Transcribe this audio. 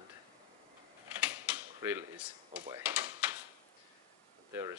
Grill is away. There is.